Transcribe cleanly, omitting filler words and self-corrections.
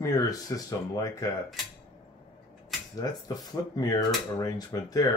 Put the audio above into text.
Mirror system, like that's the flip mirror arrangement there.